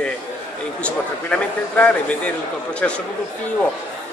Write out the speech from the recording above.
In cui si può tranquillamente entrare e vedere tutto il processo produttivo.